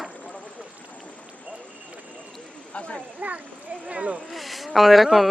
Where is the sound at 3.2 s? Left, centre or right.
Right.